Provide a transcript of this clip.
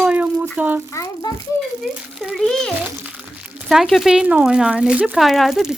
Yumurta. Ay bakayım bir süreyim. Sen köpeğinle oyna anneciğim. Kayra da.